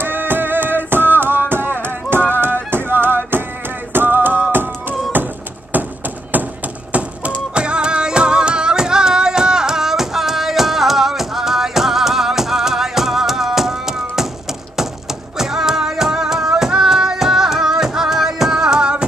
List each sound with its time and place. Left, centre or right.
0.0 s music: right
3.9 s a sound: right
7.5 s music: centre
15.3 s music: centre